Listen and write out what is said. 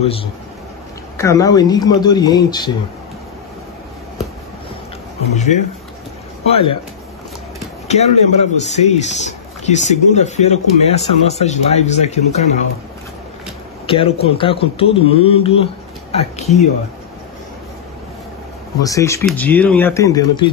Hoje. Canal Enigma do Oriente. Vamos ver? Olha, quero lembrar vocês que segunda-feira começa nossas lives aqui no canal. Quero contar com todo mundo aqui, ó. Vocês pediram e atendendo o pedido.